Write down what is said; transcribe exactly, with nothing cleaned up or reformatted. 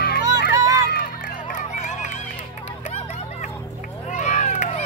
Come on, Don!